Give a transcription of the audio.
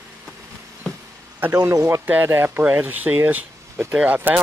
I don't know what that apparatus is, but there I found.